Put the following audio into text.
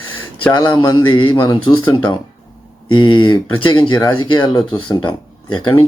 చాలామంది మనం చూస్తుంటాం, ఈ ప్రత్యేకించి రాజకీయాల్లో చూస్తుంటాం, ఎక్కడి నుంచి.